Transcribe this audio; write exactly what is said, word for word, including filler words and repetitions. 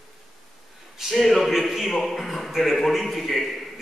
Se l'obiettivo delle politiche